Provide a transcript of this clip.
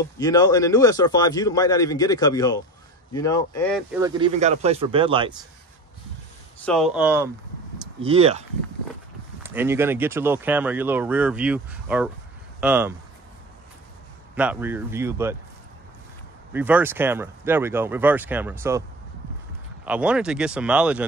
You know, in the new SR5, you might not even get a cubby hole, you know, and look, it even got a place for bed lights. So, yeah. And you're gonna get your little camera, your little rear view, or not rear view, but reverse camera. There we go, reverse camera. So I wanted to get some mileage on.